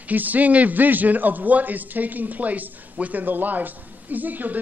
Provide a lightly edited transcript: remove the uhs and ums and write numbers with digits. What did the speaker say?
He's seeing a vision of what is taking place within the lives. Ezekiel did.